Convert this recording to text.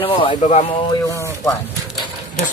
Ano mo, ibaba mo yung kwan.